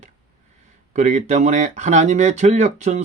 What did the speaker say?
그렇기 때문에 하나님의 전력.